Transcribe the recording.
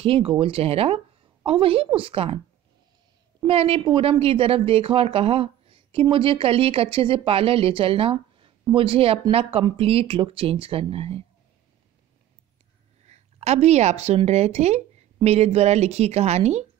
गोल चेहरा और वही मुस्कान। मैंने पूनम की तरफ देखा और कहा कि मुझे कल ही एक अच्छे से पार्लर ले चलना, मुझे अपना complete look change करना है। अभी आप सुन रहे थे मेरे द्वारा लिखी कहानी।